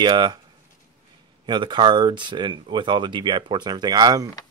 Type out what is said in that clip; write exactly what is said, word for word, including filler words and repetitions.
Uh, you know, the cards and with all the D V I ports and everything. I'm.